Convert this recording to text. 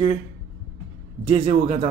2 0 gentan.